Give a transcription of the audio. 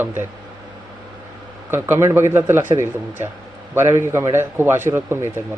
जमत आहेत. कमेंट बघितलं तर लक्षात येईल तुमच्या, बऱ्यापैकी कमेंट आहे, खूप आशीर्वाद पण मिळतात मला.